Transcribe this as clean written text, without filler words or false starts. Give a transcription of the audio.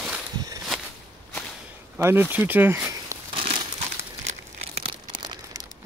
Eine Tüte.